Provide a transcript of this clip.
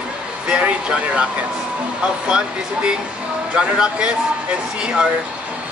Very Johnny Rockets. Have fun visiting Johnny Rockets and see our